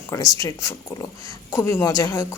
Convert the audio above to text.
করে স্ট্রিট ফুডগুলো খুবই মজা হয়।